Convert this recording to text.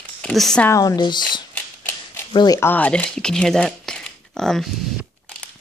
The sound is really odd, if you can hear that.